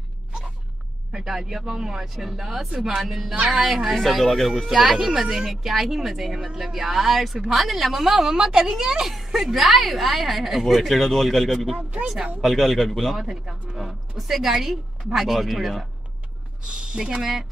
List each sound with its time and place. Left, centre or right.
1.1 s a woman's voice: centre
16.6 s speech: centre
17.2 s speech: centre